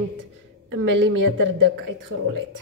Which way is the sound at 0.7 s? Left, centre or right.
Right.